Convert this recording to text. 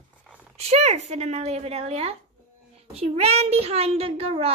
Sure, said Amelia Bedelia. She ran behind the garage.